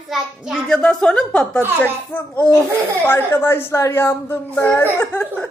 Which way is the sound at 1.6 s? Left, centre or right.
Left.